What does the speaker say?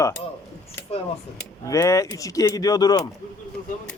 Ve 3-2'ye gidiyor durum.